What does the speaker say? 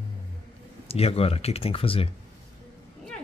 E agora, o que que tem que fazer?